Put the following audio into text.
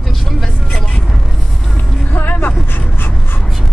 Den Schwimmwesten. Einmal.